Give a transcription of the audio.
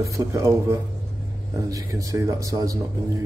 Flip it over, and as you can see, that side's not been used.